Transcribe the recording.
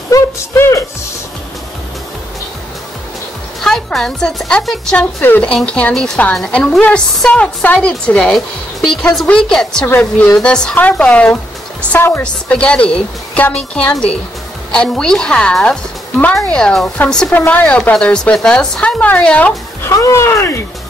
What's this? Hi friends, it's Epic Junk Food and Candy Fun, and we are so excited today because we get to review this Haribo Sour Spaghetti Gummy Candy. And we have Mario from Super Mario Brothers with us. Hi Mario! Hi!